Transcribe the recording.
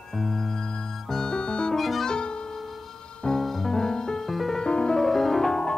(no speech)